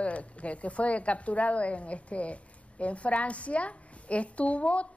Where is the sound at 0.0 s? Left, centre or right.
Left.